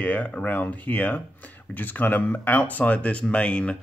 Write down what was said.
Around here, which is kind of outside this main